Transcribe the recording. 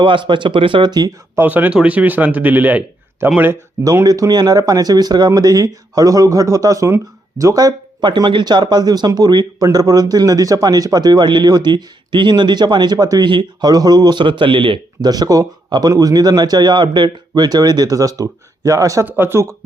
व आसपासच्या परिसरातही पावसाने थोडीशी विश्रांती दिलेली आहे. त्यामुळे दौंड येथून येणाऱ्या पाण्याच्या विसर्गामध्येही हळूहळू घट होत असून जो काय पाठीमागील 4-5 दिवसांपूर्वी पंढरपुरातील नदीच्या पाण्याची पातळी वाढलेली होती, तीही नदीच्या पाण्याची पातळी ही हळूहळू ओसरत चाललेली आहे. दर्शको, आपण उजनी धरणाच्या या अपडेट वेळच्या वेळी देतच असतो. या अशाच अचूक.